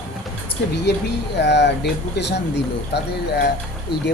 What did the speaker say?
আজকে BJP deputation দিল, তাদের এই।